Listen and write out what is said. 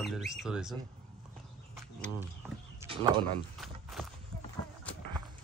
मन्दिर यस्तो रहेछ। ल नानी।